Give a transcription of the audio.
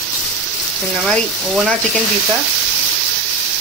இந்த மாதிரி ஒவ்வொன்றா சிக்கன் பீஸை.